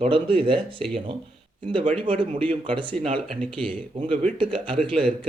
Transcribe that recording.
தொடர்ந்து இதை செய்யணும். இந்த வழிபாடு முடியும் கடைசி நாள் அன்னைக்கு உங்கள் வீட்டுக்கு அருகில் இருக்க.